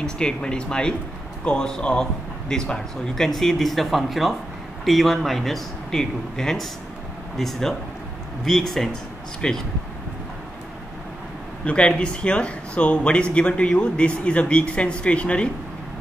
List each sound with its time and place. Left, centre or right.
0.0 s a man's voice: centre
9.4 s a man's voice: centre
11.6 s speech: centre